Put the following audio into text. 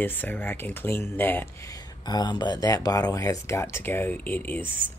So I can clean that. But that bottle has got to go. It is